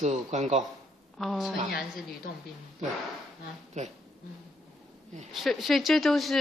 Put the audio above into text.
是关公。哦。纯阳是吕洞宾。对，对。所以这都是。